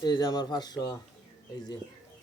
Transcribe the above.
এই যে আমার 500, এই যে।